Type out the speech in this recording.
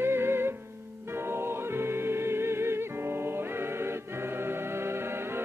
乗り越えて。